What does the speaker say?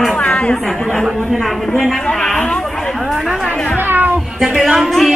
สาธุสาธุอนุโมทนาบุญด้วยนะคะ จะไปลองชิม